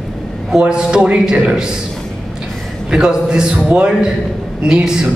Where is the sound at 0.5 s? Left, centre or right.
Centre.